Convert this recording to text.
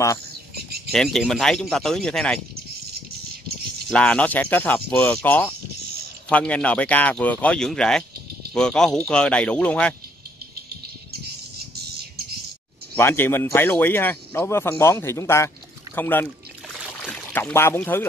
Thì anh chị mình thấy chúng ta tưới như thế này là nó sẽ kết hợp vừa có phân NPK, vừa có dưỡng rễ, vừa có hữu cơ đầy đủ luôn ha. Và anh chị mình phải lưu ý ha, đối với phân bón thì chúng ta không nên cộng 3-4 thứ.